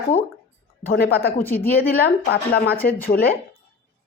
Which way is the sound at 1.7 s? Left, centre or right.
Left.